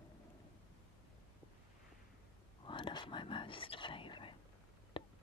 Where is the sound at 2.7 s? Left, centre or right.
Centre.